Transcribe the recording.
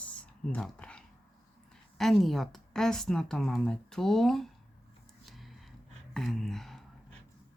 Dobra. NJS, no to mamy tu. N.